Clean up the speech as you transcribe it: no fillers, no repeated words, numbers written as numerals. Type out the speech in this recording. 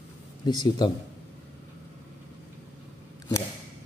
Lít sưu tầm. Đấy.